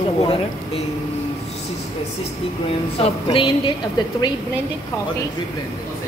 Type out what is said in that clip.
Water. In 60 grams of blended, of the three blended coffees. Of the three blended.